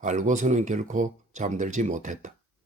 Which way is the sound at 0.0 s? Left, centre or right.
Right.